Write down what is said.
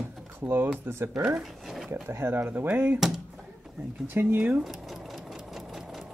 Close the zipper, get the head out of the way, and continue.